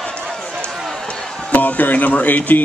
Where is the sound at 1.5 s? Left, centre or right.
Left.